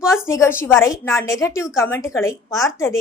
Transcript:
Pass நிகழ்ச்சி வரை நான் நெகட்டிவ் கமெண்ட்டுகளை பார்த்ததே.